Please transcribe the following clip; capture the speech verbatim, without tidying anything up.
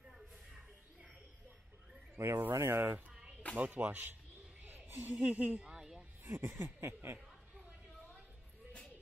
Well, yeah, we're running out of mouthwash. Oh, yeah.